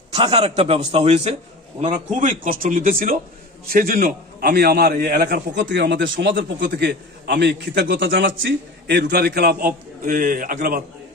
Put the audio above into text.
থাকার একটা ব্যবস্থা হয়েছে। ওনারা খুবই কষ্টের মধ্যে ছিল, সেই জন্য আমি আমার এই এলাকার পক্ষ থেকে, আমাদের সমাজের পক্ষ থেকে আমি কৃতজ্ঞতা জানাচ্ছি এই rotary club of Agrabad.